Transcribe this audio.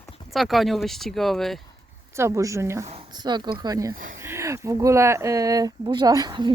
Co koniu wyścigowy? Co burzunia? Co kochanie? W ogóle burza.